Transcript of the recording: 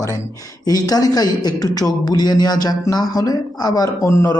করেন। এই তালিকায় একটু চোখ বুলিয়ে নেওয়া যাক, না হলে আবার অন্য।